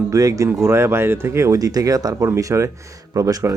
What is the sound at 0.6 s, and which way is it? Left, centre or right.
Speech, right.